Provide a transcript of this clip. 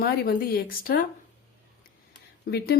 மாதிரி வந்து எக்ஸ்ட்ரா விட்டு.